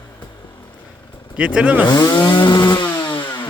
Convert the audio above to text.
Getirdi mi?